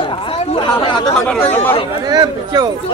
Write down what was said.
अरे पीछे हो।